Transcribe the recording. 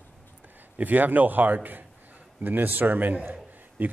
If you have no heart, then this sermon, you